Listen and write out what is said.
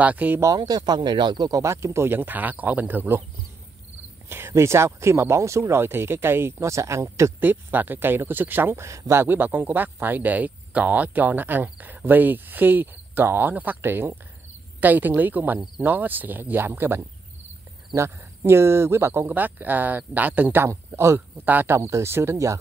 Và khi bón cái phân này rồi, quý cô bác, chúng tôi vẫn thả cỏ bình thường luôn. Vì sao? Khi mà bón xuống rồi thì cái cây nó sẽ ăn trực tiếp và cái cây nó có sức sống. Và quý bà con cô bác phải để cỏ cho nó ăn. Vì khi cỏ nó phát triển, cây thiên lý của mình nó sẽ giảm cái bệnh. Đó. Như quý bà con cô bác đã từng trồng, ta trồng từ xưa đến giờ.